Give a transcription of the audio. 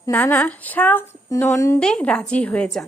নানা সানন্দে রাজি হয়ে যান।